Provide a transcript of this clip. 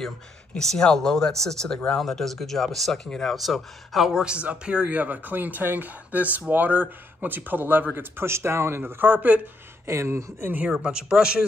And you see how low that sits to the ground? That does a good job of sucking it out. So how it works is up here, you have a clean tank. This water, once you pull the lever, gets pushed down into the carpet, and in here a bunch of brushes.